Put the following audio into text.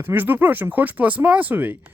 Між прочим, хоч пластмасовий.